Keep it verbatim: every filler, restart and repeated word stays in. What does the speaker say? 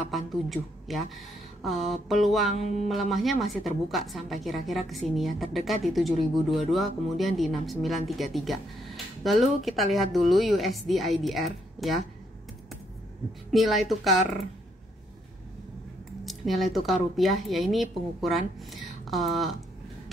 Delapan tujuh ya. Uh, peluang melemahnya masih terbuka sampai kira-kira ke sini ya, terdekat di tujuh ribu dua puluh dua, kemudian di enam sembilan tiga tiga. Lalu kita lihat dulu U S D I D R ya. Nilai tukar nilai tukar rupiah ya, ini pengukuran uh,